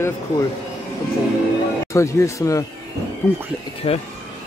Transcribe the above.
Cool. Hier ist so eine dunkle Ecke.